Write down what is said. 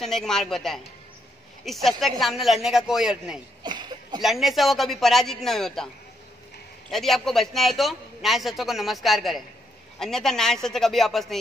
ने एक मार्ग बताया। इस शस्त्र के सामने लड़ने का कोई अर्थ नहीं, लड़ने से वो कभी पराजित नहीं होता। यदि आपको बचना है तो नारायण शस्त्र को नमस्कार करें, अन्यथा नारायण शस्त्र कभी वापस नहीं।